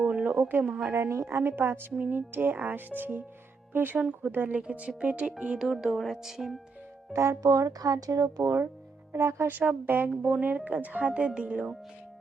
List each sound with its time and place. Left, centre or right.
0.0 s a sound: right
0.3 s a woman's voice: right
0.9 s a woman's voice: right
2.0 s a woman's voice: right
4.5 s speech: right
6.0 s speech: centre
7.1 s speech: right
9.1 s speech: right
9.5 s speech: right; by 11.8 s centre